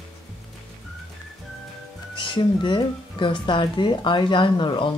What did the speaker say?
Şimdi gösterdiği eyeliner.